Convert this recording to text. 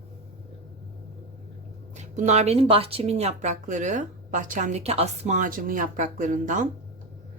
Bunlar benim bahçemin yaprakları. Bahçemdeki asma ağacımın yapraklarından.